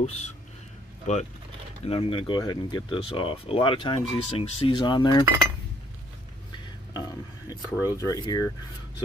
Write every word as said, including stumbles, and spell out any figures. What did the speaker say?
But, and then I'm gonna go ahead and get this off. A lot of times these things seize on there. Um, it corrodes right here. So.